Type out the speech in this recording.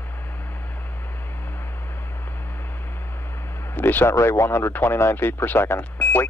Descent rate 129 feet per second.